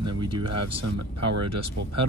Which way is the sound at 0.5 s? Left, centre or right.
Right.